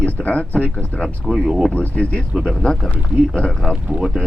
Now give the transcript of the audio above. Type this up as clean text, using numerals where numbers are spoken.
Администрации Костромской области. Здесь губернатор и работает.